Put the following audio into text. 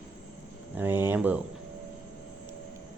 വേഗം വേവും.